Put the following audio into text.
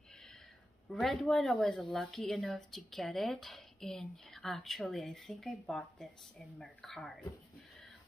Red one, I was lucky enough to get it in, actually, I think I bought this in Mercari.